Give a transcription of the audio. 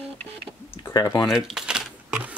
Crap on it.